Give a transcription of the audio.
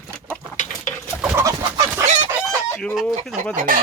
이렇게 잡아다닙니다.